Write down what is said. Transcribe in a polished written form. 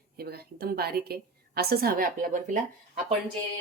हे बघा, एकदम बारीक आहे. असंच हवं आहे आपल्या बर्फीला. आपण जे